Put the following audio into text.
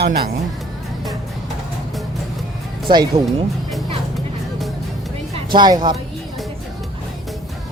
เอาหนัง ใส่ถุง ใช่ครับ